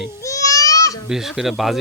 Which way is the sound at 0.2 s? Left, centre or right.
Left.